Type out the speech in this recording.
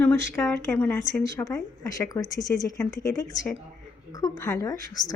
নমস্কার, কেমন আছেন সবাই? আশা করছি যে যেখান থেকে দেখছেন খুব ভালো আর সুস্থ।